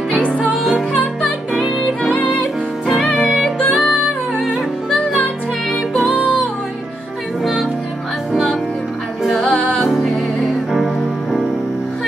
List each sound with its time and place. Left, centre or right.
0.1 s music: left
3.7 s music: left
5.7 s music: centre
9.2 s music: centre